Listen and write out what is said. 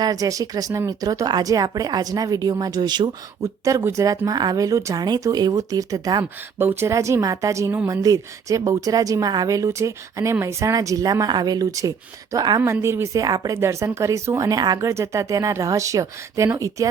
જય શ્રી કૃષ્ણ મિત્રો. તો આજે આપણે આજના વિડીયોમાં જોઈશું ઉત્તર ગુજરાતમાં આવેલું જાણીતું એવું તીર્થધામ બહુચરાજી માતાજીનું મંદિર, જે બહુચરાજીમાં આવેલું છે અને મહેસાણા જિલ્લામાં આવેલું છે. તો આ મંદિર વિશે આપણે દર્શન કરીશું અને આગળ જતાં તેના રહસ્ય, તેનો ઇતિહાસ.